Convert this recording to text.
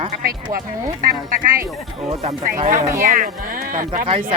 เอาไปขั่วหมูตำตะไคร้ โอ้ ตำตะไคร้ ใส่ข้าวเบียร์ ตำตะไคร้ใส